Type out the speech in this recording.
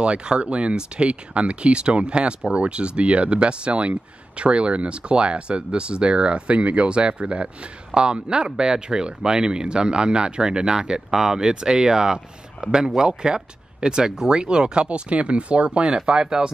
Like Heartland's take on the Keystone Passport, which is the best-selling trailer in this class. This is their thing that goes after that. Not a bad trailer by any means. I'm not trying to knock it. It's been well kept. It's a great little couples camping floor plan at 5,000.